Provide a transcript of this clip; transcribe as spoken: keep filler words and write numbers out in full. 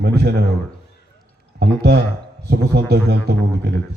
మనిషి అనేవాడు అంతా సుఖ సంతోషాలతో ముందుకెళ్ళేది.